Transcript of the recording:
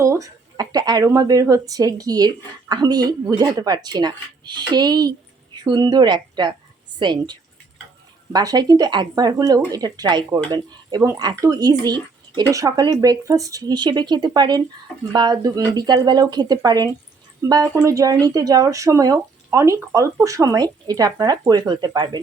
একটা অ্যারোমা বের হচ্ছে ঘিয়ের, আমি বোঝাতে পারছি না, সেই সুন্দর একটা সেন্ট। বাসায় কিন্তু একবার হলেও এটা ট্রাই করবেন এবং এত ইজি, এটা সকালে ব্রেকফাস্ট হিসেবে খেতে পারেন বা বিকালবেলাও খেতে পারেন বা কোনো জার্নিতে যাওয়ার সময়ও অনেক অল্প সময়ে এটা আপনারা করে ফেলতে পারবেন।